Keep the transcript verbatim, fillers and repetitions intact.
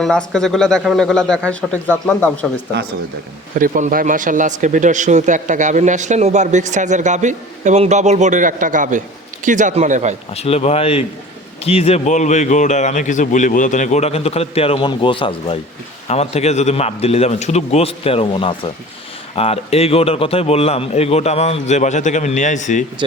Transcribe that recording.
আজকে যেগুলো দেখাবেন এগুলো দেখাই সঠিক জাতমান, দাম সব বিস্তারিত। আচ্ছা ভাই দেখেন। রিপন ভাই মাশাআল্লাহ আজকে ভিডিওর শুরুতে একটা গাভী নিয়ে আসলেন, ওভার বিগ সাইজের গাভী এবং ডবল বডির একটা গাভী। কি জাত মানে ভাই? আসলে ভাই কি যে বলবো এই গরুটার আমি কিছু বলি বোঝাতে নেই। গরুটা কিন্তু খালি তেরো মন গোছ আছে ভাই, আমার থেকে যদি মাপ দিলে যাবেন শুধু গোছ তেরো মন আছে। আর এই গরুটার কথাই বললাম, এই গরুটা আমার যে বাসা থেকে আমি নিয়ে আইছি।